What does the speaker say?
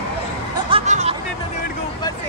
I didn't know they would go ऊपर से।